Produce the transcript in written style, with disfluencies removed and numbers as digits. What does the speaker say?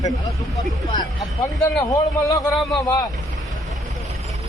15 ને 16 માં લખ રામા માલ.